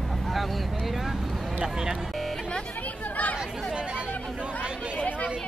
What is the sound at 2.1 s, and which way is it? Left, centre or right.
Music, centre.